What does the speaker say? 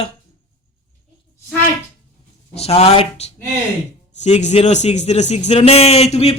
60। 60। নেই। 60 60 60 নেই। তুমি।